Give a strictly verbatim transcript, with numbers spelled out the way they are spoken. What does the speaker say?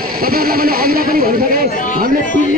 तपाईँहरूलाई मैले अघि पनि भनिसकेँ, हामीले।